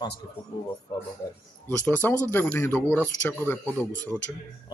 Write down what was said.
Испански футбол в България. Защо е само за 2 години договор? Аз очаквах да е по-дългосрочен.